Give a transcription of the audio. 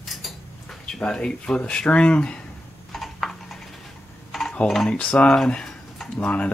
Get you about 8 foot of string, hole on each side, line it